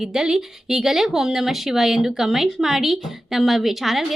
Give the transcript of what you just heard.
ಇದ್ದಲ್ಲಿ ಈಗಲೇ ಓಂ ನಮಃ ಶಿವಾಯ ಎಂದು ಕಮೆಂಟ್ ಮಾಡಿ. ನಮ್ಮ ಚಾನಲ್ಗೆ.